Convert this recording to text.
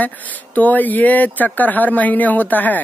तो ये चक्कर हर महीने होता है।